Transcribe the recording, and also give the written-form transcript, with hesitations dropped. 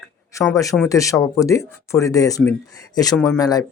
সমবায় সমিতির সভাপতি ফরিদা ইয়াসমিন। এ সময় মেলায়।